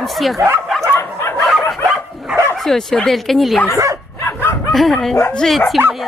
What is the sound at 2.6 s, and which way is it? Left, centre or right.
Speech, centre.